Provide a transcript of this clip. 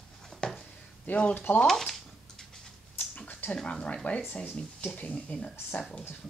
The old pollard. I could turn it around the right way. It saves me dipping in several different